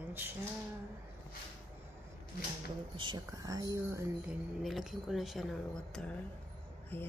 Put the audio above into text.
Ayan siya. Nilabong ko siya kaayo and then nilagyan ko na siya ng water. Ayan.